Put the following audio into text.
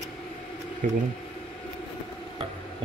Yapalım.